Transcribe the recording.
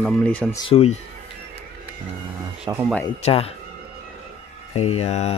5 ly Sansui 607 Extra. Thì.